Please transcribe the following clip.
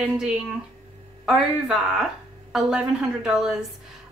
Spending over $1,100.